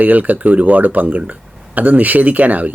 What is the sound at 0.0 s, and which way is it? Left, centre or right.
Speech, right.